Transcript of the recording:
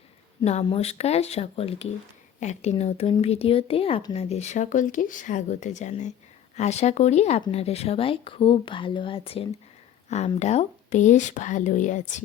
নমস্কার সকলকে, একটি নতুন ভিডিওতে আপনাদের সকলকে স্বাগত জানাই। আশা করি আপনারা সবাই খুব ভালো আছেন, আমরাও বেশ ভালোই আছি।